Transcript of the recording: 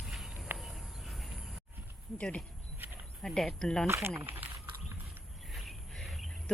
ดูดิ ว่าแดดมันร้อนแค่ไหน